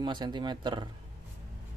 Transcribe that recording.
5 cm.